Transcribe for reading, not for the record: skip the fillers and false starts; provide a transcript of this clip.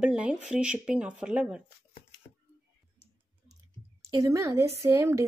999 free shipping ஆஃபரில் வருது. இதுவுமே அதே சேம்.